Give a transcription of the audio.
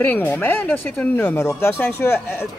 Ring om, hè? Daar zit een nummer op. Daar zijn ze.